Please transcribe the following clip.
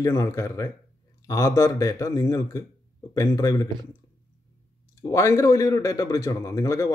Million ആൾക്കാരുടെ Aadhaar data നിങ്ങൾക്ക് pen ഡ്രൈവിൽ കിട്ടുന്നു. ഭയങ്കര വലിയൊരു ഡേറ്റ ബ്രീച്ച് നടന്നതാണ്. നിങ്ങളൊക്കെ.